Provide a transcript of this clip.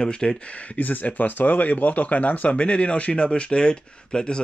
Bestellt, ist es etwas teurer. Ihr braucht auch keine Angst haben, wenn ihr den aus China bestellt. Vielleicht ist